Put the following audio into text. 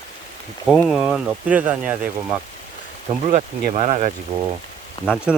공은 엎드려 다녀야 되고 막 덤불 같은 게 많아 가지고 난초는.